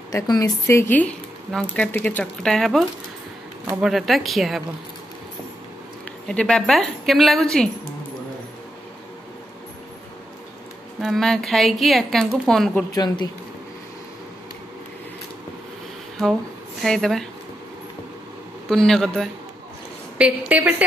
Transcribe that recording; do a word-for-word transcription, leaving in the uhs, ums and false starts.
ତାକୁ ମିଶେଇକି ଲଙ୍କା ଟିକେ ଚକଟା ହେବ, ଅବଢ଼ାଟା ଖିଆ ହେବ। ଏଠି ବାବା କେମିତି ଲାଗୁଛି? ମାମା ଖାଇକି ଆକାଙ୍କୁ ଫୋନ୍ କରୁଛନ୍ତି। ହଉ, ଖାଇଦେବା, ପୁଣ୍ୟ କରିଦେବା। ପେଟେ ପେଟେ।